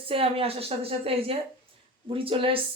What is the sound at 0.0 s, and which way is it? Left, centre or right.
A woman's voice, right.